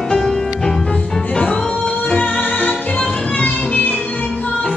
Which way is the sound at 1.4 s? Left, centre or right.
Left.